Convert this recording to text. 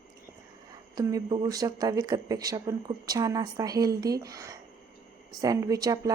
तुम्ही बघू शकता, विकतपेक्षा पण खूप छान असा हेल्दी सँडविच आपला.